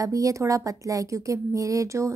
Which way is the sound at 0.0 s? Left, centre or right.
Right.